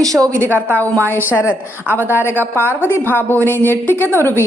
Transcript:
show വിധികർത്താവുമായ Sarath അവതാരക Parvathi ബാബുവിനെ ഞെട്ടിക്കുന്ന ഒരു